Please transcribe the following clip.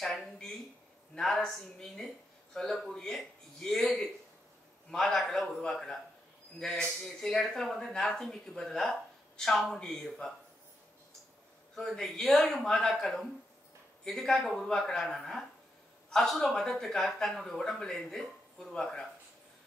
சண்டி, நாரசிம்மின்னு சொல்லக்கூடிய 7 மாதாக்களை உருவாக்குறார். இந்த சில இடத்துல வந்து நரசிம்மிக்கு பதிலாக சாமுண்டி இருப்பாள். ஸோ இந்த 7 மாதாக்களும் எதுக்காக உருவாக்குறான்னா அசுர மதத்துக்காக தன்னுடைய உடம்புலேருந்து உருவாக்குறான்.